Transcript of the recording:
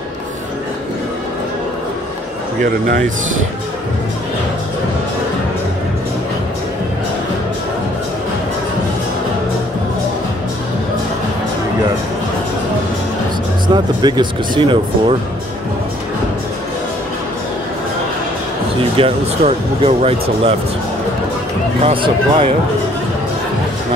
We got a nice, it's not the biggest casino floor. So you got, we'll go right to left. Casa Playa.